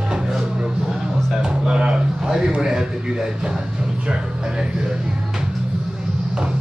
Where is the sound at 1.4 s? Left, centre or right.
Centre.